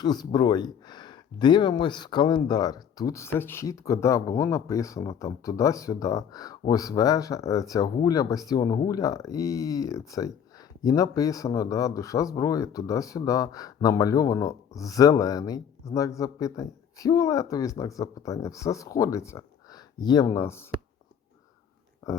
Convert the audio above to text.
Зброї. Дивимось в календар. Тут все чітко, да, було написано там туди-сюди. Ось вежа, ця гуля, бастіон гуля і цей. І написано, да, душа зброї, туди-сюди. Намальовано зелений знак запитання, фіолетовий знак запитання. Все сходиться. Є в нас.